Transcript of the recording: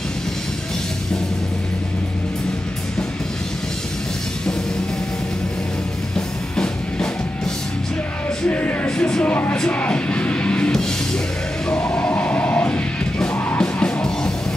Следующий есть называется.